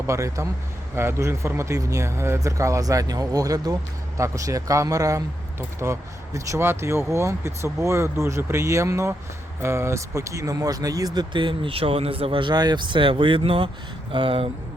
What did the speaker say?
Габаритам. Дуже інформативні дзеркала заднього огляду, також є камера, тобто відчувати його під собою дуже приємно, спокійно можна їздити, нічого не заважає, все видно.